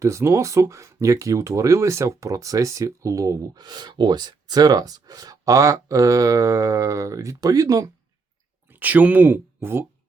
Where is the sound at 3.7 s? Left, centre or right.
Right.